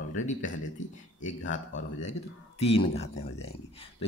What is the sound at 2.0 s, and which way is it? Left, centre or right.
Speech, centre.